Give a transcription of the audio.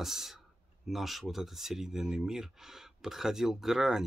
Наш вот этот серединный мир подходил к грани.